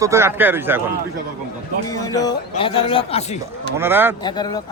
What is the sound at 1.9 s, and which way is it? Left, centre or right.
A man's voice, centre.